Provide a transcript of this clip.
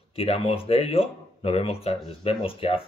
Tiramos de ello, vemos que hace.